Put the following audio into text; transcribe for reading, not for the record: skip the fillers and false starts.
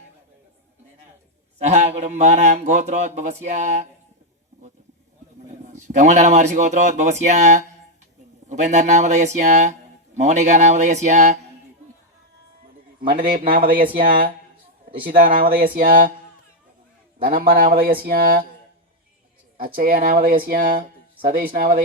సహ కుటుంబానాం గోత్రోద్భవస్య కమండల మహర్షి గోత్రోద్భవస్య ఉపేందర్ నామధేయస్య మౌనికా నామధేయస్య మణిదీప్ నామధేయస్య రిషితా నామధేయస్య ధనమ్మ నామధేయస్య అచ్చయ్య నామధేయస్య సతీష్ నామధేయ.